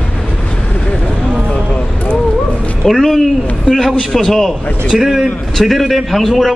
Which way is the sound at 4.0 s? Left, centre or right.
Centre.